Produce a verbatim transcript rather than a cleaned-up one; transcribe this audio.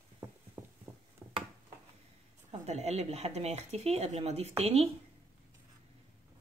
هفضل اقلب لحد ما يختفي قبل ما أضيف تاني.